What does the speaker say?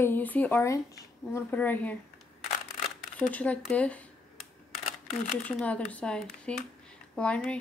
You see orange? I'm gonna put it right here. Switch it like this, and you switch on the other side. See? Line right.